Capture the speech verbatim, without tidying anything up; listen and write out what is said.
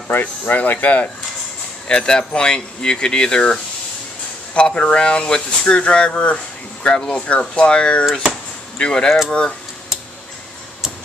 Right, right like that. At that point, you could either pop it around with the screwdriver, grab a little pair of pliers, do whatever.